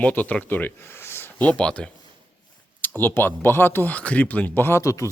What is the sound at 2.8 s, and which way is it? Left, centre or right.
Speech, left.